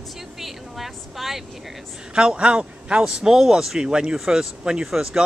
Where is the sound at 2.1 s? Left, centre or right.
Centre.